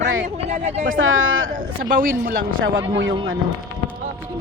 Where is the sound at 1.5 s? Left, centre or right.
Right.